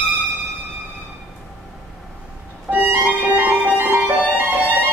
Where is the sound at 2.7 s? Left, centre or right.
Right.